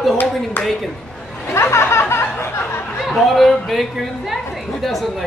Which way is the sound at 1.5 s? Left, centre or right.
Left.